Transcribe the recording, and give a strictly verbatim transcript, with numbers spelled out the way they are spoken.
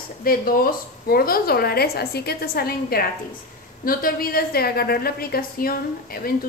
De dos por dos dólares, así que te salen gratis. No te olvides de agarrar la aplicación en tu